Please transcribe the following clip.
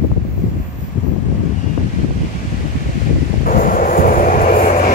(no speech)